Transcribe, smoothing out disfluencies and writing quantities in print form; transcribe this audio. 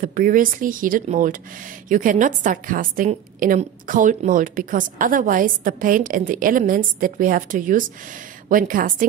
The previously heated mold. You cannot start casting in a cold mold because otherwise the paint and the elements that we have to use when casting.